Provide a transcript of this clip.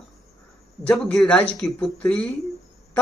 जब गिरिराज की पुत्री।